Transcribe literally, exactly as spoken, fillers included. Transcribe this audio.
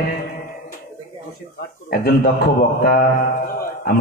একজন দক্ষ বক্তা।